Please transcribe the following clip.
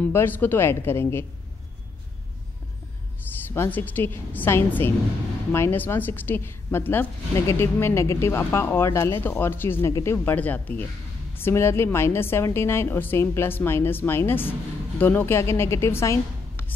Numbers को तो add करेंगे, 160 sign same minus 160, मतलब नेगेटिव में नेगेटिव आप और डालें तो और चीज़ नेगेटिव बढ़ जाती है। सिमिलरली -79 और same plus minus minus, दोनों के आगे नेगेटिव साइन।